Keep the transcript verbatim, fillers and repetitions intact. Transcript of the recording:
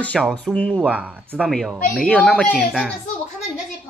小数目啊，知道没有？没有那么简单。真的是，我看到你那些朋。